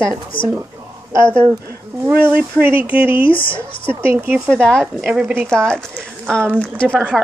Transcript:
Sent some other really pretty goodies, so thank you for that. And everybody got different heart.